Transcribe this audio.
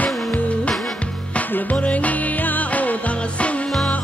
Le bo er ngii a odanges me a